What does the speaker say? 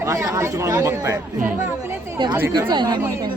दृष्टिकोनातून बघताय. ते चुकीचं आहे ना मग.